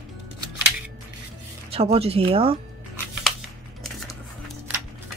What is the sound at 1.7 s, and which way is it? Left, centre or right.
Speech, right.